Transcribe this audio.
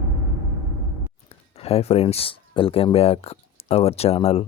Hi friends, welcome back our channel.